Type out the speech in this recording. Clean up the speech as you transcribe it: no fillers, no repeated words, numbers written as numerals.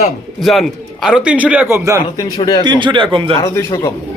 যান, আরো 300 টাকা কম যান। আরো 300 টাকা। 300 টাকা কম যান। আরো 200 কম।